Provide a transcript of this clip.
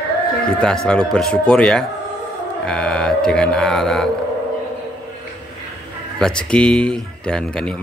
Kita selalu bersyukur ya dengan rezeki dan kenikmatan.